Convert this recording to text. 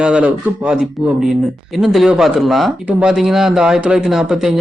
அளவுக்கு பாதிப்பு அப்படின்னு இன்னும் தெளிவா பார்த்துடலாம். இப்போ பாத்தீங்கன்னா அந்த 1945